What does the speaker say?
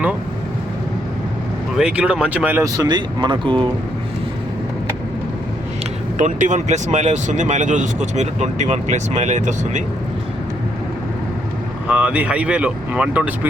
Vehicle కూడా మంచి mileage వస్తుంది మనకు. 21+ మైలేజ్ వస్తుంది. మైలేజ్ కూడా చూసుకోవచ్చు మీరు. 21+ మైలేజ్ అయితే వస్తుంది. అది హైవేలో 120 స్పీడ్.